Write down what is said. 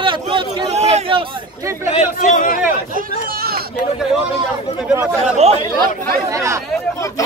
A todos, quem não perdeu, quem perdeu se fudeu. Quem não ganhou, obrigado por beber pra caralho.